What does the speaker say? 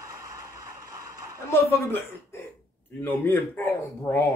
That motherfucker be like, you know, me and bro.